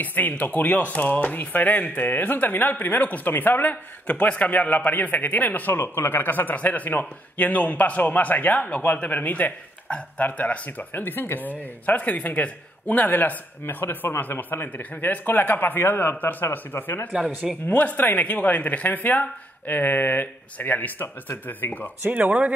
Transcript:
Distinto, curioso, diferente. Es un terminal, primero, customizable, que puedes cambiar la apariencia que tiene, no solo con la carcasa trasera, sino yendo un paso más allá, lo cual te permite adaptarte a la situación. Dicen que, ¿sabes qué dicen que es una de las mejores formas de mostrar la inteligencia? Es con la capacidad de adaptarse a las situaciones. Claro que sí. Muestra inequívoca de inteligencia. Sería listo este T5. Sí, lo bueno que